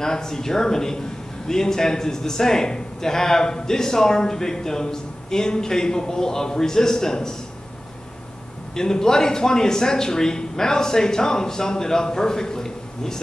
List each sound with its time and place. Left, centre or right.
0.0 s a man's voice: centre
8.7 s a man's voice: centre